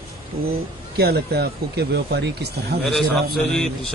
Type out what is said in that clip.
तो क्या लगता है आपको कि व्यापारी किस तरह मेरे हिसाब से जी?